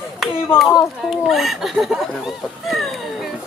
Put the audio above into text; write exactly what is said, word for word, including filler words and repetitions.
대박. 아, 더워.